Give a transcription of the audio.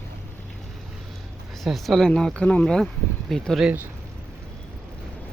আচ্ছা, চলেন এখন আমরা ভিতরের।